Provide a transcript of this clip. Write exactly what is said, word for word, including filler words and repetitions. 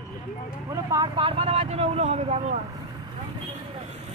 ওগুলো পাড় পাড় বাঁধাবার জন্য ওগুলো হবে ব্যবহার।